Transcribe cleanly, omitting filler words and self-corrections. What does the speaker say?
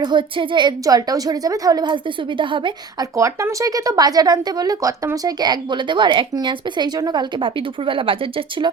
হচ্ছে যে এর জলটাও ঝরে যাবে, তাহলে ভাজতে সুবিধা হবে। আর কর্তামশাইকে তো বাজার আনতে বললে কর্তামশাইকে এক বলে দেবো আর এক নিয়ে আসবে। সেই জন্য কালকে বাপি দুপুরবেলা বাজার যাচ্ছিলো।